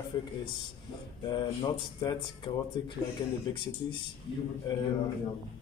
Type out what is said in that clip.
Traffic is not that chaotic like in the big cities.